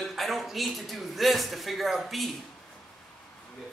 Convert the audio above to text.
I don't need to do this to figure out B.